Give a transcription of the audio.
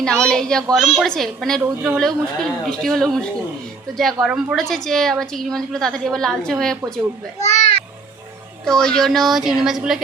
না হলে এই যা গরম পড়েছে, মানে রৌদ্র হলেও মুশকিল, বৃষ্টি হলেও মুশকিল। তো যা গরম পড়েছে যে আবার চিংড়ি মাছগুলো তাড়াতাড়ি আবার লালচে হয়ে পচে উঠবে। তো ওই জন্য চিংড়ি মাছগুলো।